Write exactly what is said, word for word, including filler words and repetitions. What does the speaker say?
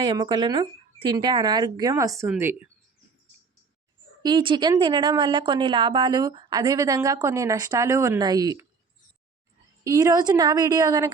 ఎముకలను తింటే అనారోగ్యం వస్తుంది. ఈ చికెన్ తినడం వల్ల కొన్ని లాభాలు, అదేవిధంగా కొన్ని నష్టాలు ఉన్నాయి. ఈరోజు నా వీడియో కనుక.